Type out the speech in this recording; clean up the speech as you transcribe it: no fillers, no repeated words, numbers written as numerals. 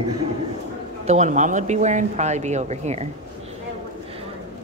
The one Mom would be wearing probably be over here.